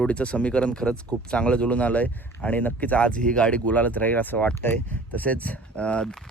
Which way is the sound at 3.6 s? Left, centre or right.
Left.